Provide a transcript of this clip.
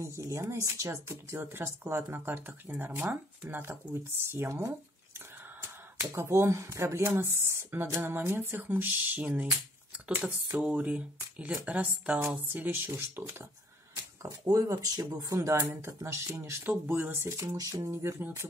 Елена. Я сейчас буду делать расклад на картах Ленорман на такую тему. У кого проблемы на данный момент с их мужчиной. Кто-то в ссоре, или расстался, или еще что-то. Какой вообще был фундамент отношений, что было с этим мужчиной, не вернется.